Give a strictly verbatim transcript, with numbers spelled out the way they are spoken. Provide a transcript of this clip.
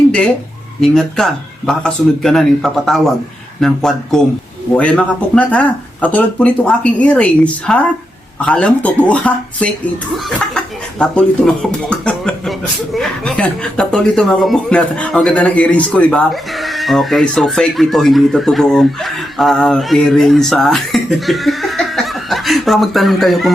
Hindi, ingat ka. Baka kasunod ka na ng papatawag ng Quadcom. O ayan mga kapuknat ha. Katulad po nitong aking earrings ha. Akala mo totoo ha. Fake ito. Katol ito mga kapuknat. Ayan, katol ito mga kapuknat. Ang ganda ng earrings ko, di ba? Okay, so fake ito. Hindi ito totoong ah, earrings ha. Baka magtanong kayo kung